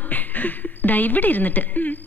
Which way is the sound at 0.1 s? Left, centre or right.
Left.